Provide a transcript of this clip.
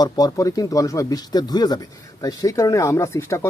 পরপরই কিন্তু অনেক সময় বৃষ্টিতে ধুয়ে যাবে। তাই সেই কারণে আমরা চেষ্টা